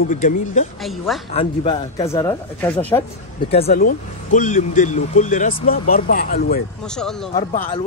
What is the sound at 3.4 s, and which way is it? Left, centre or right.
Speech, centre.